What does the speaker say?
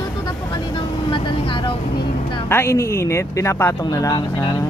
Luto na po kaninang madaling araw, iniinit na. Ah, iniinit, pinapatong na lang. Ah.